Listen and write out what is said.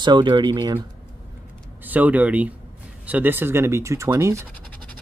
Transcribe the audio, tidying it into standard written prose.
So dirty, man. So dirty. So this is going to be 2 20s.